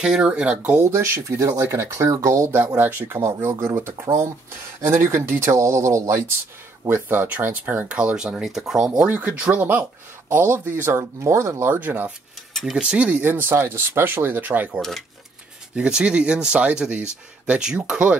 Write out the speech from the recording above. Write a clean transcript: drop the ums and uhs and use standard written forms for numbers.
In a goldish, if you did it like in a clear gold, that would actually come out real good with the chrome. And then you can detail all the little lights with transparent colors underneath the chrome, or you could drill them out. All of these are more than large enough. You could see the insides, especially the tricorder. You could see the insides of these that you could.